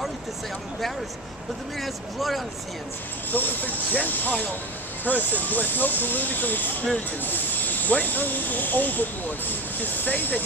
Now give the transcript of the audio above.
To say, I'm embarrassed, but the man has blood on his hands. So if a Gentile person who has no political experience went a little overboard to say that